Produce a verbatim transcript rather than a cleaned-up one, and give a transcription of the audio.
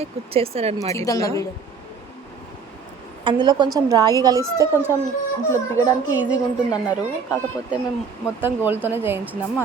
కుచ్చేస్తారనమాట. అందులో కొంచెం రాగి కలిస్తే కొంచెం ఇట్లా దిగడానికి ఈజీగా ఉంటుంది అన్నారు. కాకపోతే మేము మొత్తం గోల్డ్తోనే చేయించినాము.